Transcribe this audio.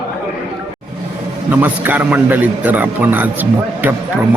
नमस्कार मंडळी, तर आपण आज मोठ्या प्रमाणात.